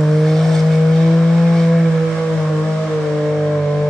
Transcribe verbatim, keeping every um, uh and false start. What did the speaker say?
(no speech)